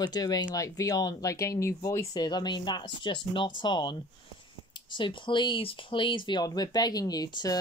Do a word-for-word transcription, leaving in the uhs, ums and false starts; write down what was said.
Doing like Vyond, like getting new voices. I mean, that's just not on. So please, please, Vyond, we're begging you to.